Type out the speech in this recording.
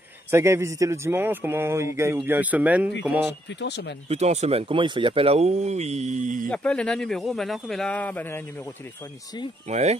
Sa i gingn vizité le dimansh, koman i gingn, oubien semèn, koman ? Plito an semèn. Plito an semèn. Koman i fé ? I apèl aou, i apèl, néna in niméro, mintnan, konm la, bin, néna in niméro téléfone isi. Ouais.